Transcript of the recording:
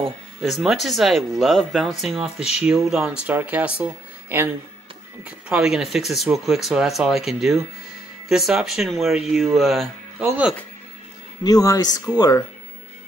As much as I love bouncing off the shield on Star Castle, and I'm probably going to fix this real quick, so that's all I can do. This option where you, oh look, new high score.